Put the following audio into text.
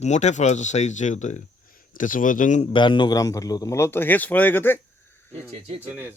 मोठ्या फळाचं साईज जे होतं त्याचं वजन 92 ग्राम भरलं होतं. मला वाटतं हेच फळ आहे का ते?